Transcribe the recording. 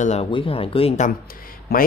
Nên là quý khách hàng cứ yên tâm. Máy.